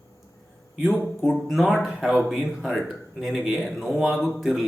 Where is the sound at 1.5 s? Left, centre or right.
Centre.